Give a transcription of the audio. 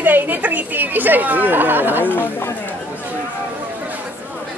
Dei detriti, dice.